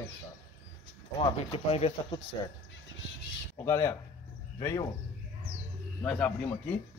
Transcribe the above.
Vamos abrir aqui pra ver se tá tudo certo. Ô galera, veio. Nós abrimos aqui.